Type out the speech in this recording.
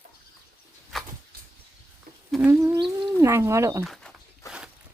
นั่งหัวลูก